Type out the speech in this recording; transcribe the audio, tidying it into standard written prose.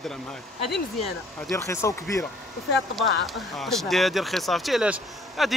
درهم هاي. هذه مزيانه. هذه رخيصة وكبيره. وفيها الطباعة. شدي هذه رخيصة، عرفتي علاش؟ هذه.